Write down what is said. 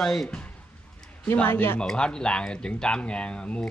Nhưng mà đi mượn hết cái làng chừng 100.000 mua.